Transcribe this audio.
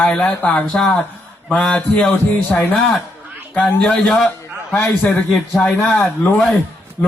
และต่างชาติมาเที่ยวที่ชัยนาทกันเยอะๆ ให้เศรษฐกิจชัยนาทรวย